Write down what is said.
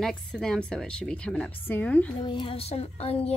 Next to them, so it should be coming up soon. Then we have some onion.